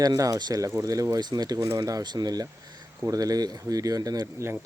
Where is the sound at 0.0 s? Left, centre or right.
Right.